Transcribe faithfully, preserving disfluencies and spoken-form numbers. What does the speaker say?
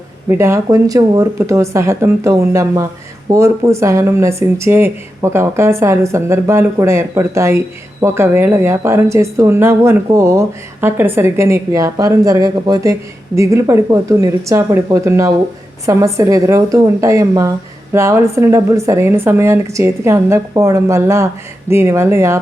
బిడ్డ, కొంచెం ఓర్పుతో సహనంతో ఉండమ్మా. ఓర్పు సహనం నశించే ఒక అవకాశాలు సందర్భాలు కూడా ఏర్పడతాయి. ఒకవేళ వ్యాపారం చేస్తూ ఉన్నావు అనుకో, అక్కడ సరిగ్గా నీకు వ్యాపారం జరగకపోతే దిగులు పడిపోతూ నిరుత్సాహపడిపోతున్నావు. సమస్యలు ఎదురవుతూ ఉంటాయమ్మా. రావాల్సిన డబ్బులు సరైన సమయానికి చేతికి అందకపోవడం వల్ల దీనివల్ల.